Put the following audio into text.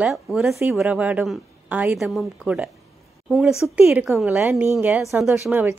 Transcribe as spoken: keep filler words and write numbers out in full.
உரசி உறவாடும் ஆயுதமும் கூட. உங்களை சுற்றி இருக்கவங்கள நீங்கள் சந்தோஷமாக வச்சு.